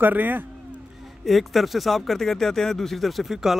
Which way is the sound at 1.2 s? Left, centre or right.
Centre.